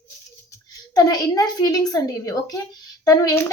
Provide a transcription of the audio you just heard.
తన inner feelings అండి ఇవి. ఓకే, తను ఏంటంటే